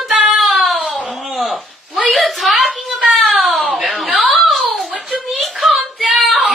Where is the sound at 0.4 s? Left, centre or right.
Centre.